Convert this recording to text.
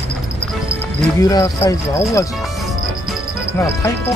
レギュラーサイズ青味です。なんか太鼓。